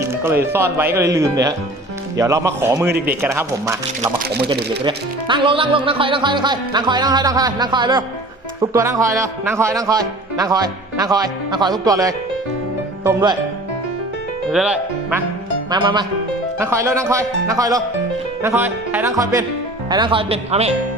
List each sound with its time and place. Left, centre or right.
0.0 s a man's voice: centre
4.9 s a man's voice: centre
14.5 s speech: centre
15.7 s a man's voice: centre